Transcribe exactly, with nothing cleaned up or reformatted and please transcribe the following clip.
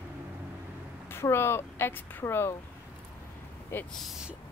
Pro X Pro. It's